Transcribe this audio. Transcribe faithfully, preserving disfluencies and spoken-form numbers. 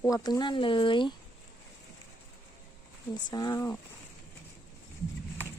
อวบๆตึงนั่นเลย นี่เจ้า